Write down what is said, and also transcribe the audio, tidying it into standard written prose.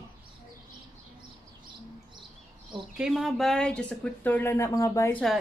Okay mga bay, just a quick tour lang na mga bay sa